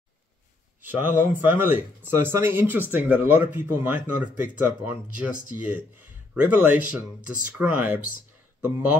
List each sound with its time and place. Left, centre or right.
0.8 s speech: centre
6.3 s speech: centre